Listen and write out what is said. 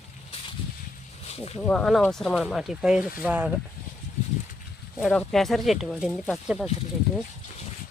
ఇప్పుడు వాన అవసరం అన్నమాట ఈ పైరుకు బాగా. ఇక్కడ ఒక పెసర చెట్టు పడింది, పచ్చ పెసర చెట్టు.